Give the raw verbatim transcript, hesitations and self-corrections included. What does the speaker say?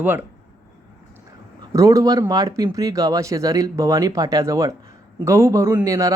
रोडवर माडपिंप्री गावाशेजारील भवानी फाट्याजवळ गहू भरून नेणारा.